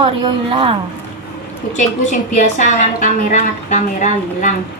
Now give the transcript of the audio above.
Oreo hilang. Kucingku sing biasa nganu kamera, ngadep kamera hilang.